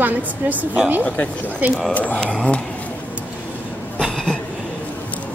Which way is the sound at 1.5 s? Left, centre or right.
Right.